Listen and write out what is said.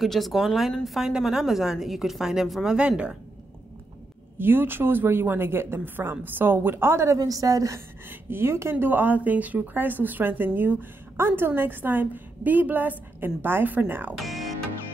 Could just go online and find them on Amazon. You could find them from a vendor. You choose where you want to get them from. So with all that have been said, you can do all things through Christ who strengthens you. Until next time, be blessed and bye for now.